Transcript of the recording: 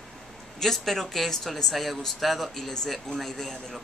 Yo espero que esto les haya gustado y les dé una idea de lo